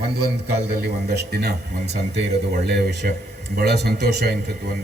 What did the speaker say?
ಒಂದೊಂದು ಕಾಲದಲ್ಲಿ ಒಂದಷ್ಟು ದಿನ ಒಂದು ಸಂತೆ ಇರೋದು ಒಳ್ಳೆಯ ವಿಷಯ. ಭಾಳ ಸಂತೋಷ ಇಂಥದ್ದು ಒಂದು.